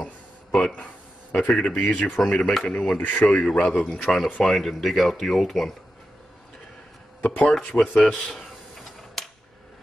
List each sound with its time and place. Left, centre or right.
0.0 s a sound: centre
1.6 s speech: left
2.2 s speech: centre
7.2 s speech: left
7.4 s speech: centre
7.9 s speech: centre
8.4 s a sound: centre